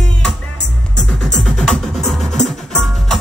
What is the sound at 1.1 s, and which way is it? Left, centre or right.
Music, centre.